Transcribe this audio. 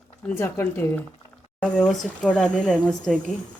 आणि झाकण ठेवूया. व्यवस्थित कड आलेला आहे मस्त की.